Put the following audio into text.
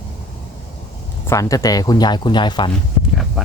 ฝันแต่คุณยายฝัน ครับฝั